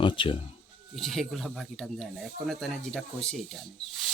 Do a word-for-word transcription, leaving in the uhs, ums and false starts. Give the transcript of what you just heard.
আচ্ছা। এটা এগুলো বাকিটা আমি জানি না। এখন তানে যেটা কইছে এটা আমি।